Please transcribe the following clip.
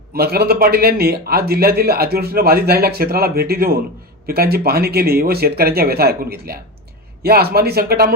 मकरंद पाटील यांनी आज जिल्ह्यातील अतिवृष्टीने बाधित झालेल्या क्षेत्राला भेटी देऊन पिकांची पाहणी केली व शेतकऱ्यांच्या व्यथा ऐकून घेतल्या. या आसमानी संकटामुळे.